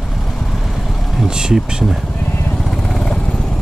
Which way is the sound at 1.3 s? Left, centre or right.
Centre.